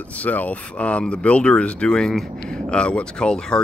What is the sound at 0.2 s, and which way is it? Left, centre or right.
Speech, left.